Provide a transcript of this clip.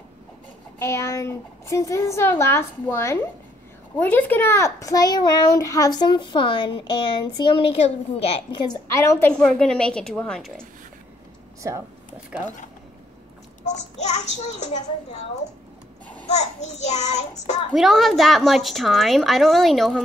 And since this is our last one, we're just gonna play around, have some fun, and see how many kills we can get, because I don't think we're gonna make it to 100. So, let's go. Well, you actually never know. But yeah, it's not. We don't have that much time. I don't really know how